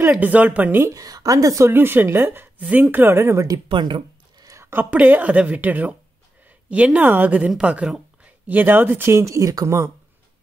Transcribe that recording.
Dissolve பண்ணி அந்த சொல்யூஷனில் zinc ராடை நம்ம டிப் பண்ணுறோம். அப்படியே அதை விட்டுடுறோம். என்ன ஆகுதுன்னு பார்க்குறோம். ஏதாவது சேஞ்ச் இருக்குமா?